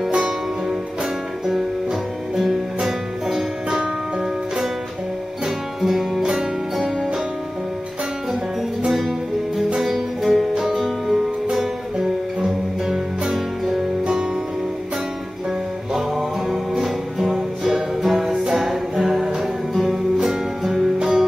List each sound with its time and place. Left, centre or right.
1.4 s music: centre
5.8 s music: centre
9.8 s music: centre
13.3 s music: centre
15.9 s music: centre
21.0 s music: right